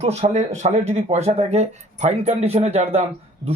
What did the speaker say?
সালের যদি পয়সা থাকে ফাইন কন্ডিশনে, যার দাম।